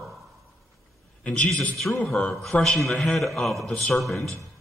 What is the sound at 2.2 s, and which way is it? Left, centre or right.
Speech, centre.